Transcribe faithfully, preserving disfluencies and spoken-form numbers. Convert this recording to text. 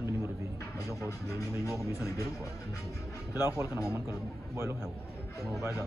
Numéro bi ma jox ko, ñu may woo ko, muy sonné, jërul quoi. Ci laa xool kanam, man ko: "Booy, lu xew?" Ma Baye.